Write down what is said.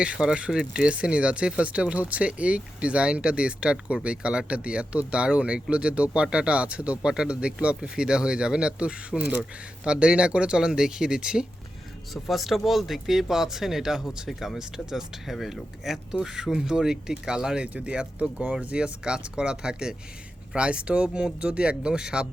সরাসরি ড্রেসে নিয়ে যাচ্ছি। First of all হচ্ছে এই ডিজাইনটা দিয়ে স্টার্ট করবে, এই কালারটা দিয়ে এত দারুণ। এগুলো যে দোপাট্টাটা আছে, দোপাট্টাটা দেখলেও আপনি ফিদা হয়ে যাবেন, এত সুন্দর। তার দেরি না করে চলেন দেখিয়ে দিচ্ছি। So first of all দেখতেই পাচ্ছেন এটা হচ্ছে কামিজটা, just have a look. এত সুন্দর একটি কালারে যদি এত গর্জিয়াস কাজ করা থাকে, প্রাইসটাও যদি একদম।